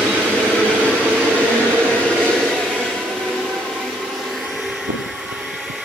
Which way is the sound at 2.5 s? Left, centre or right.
Centre.